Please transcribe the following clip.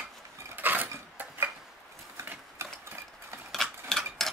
(no speech)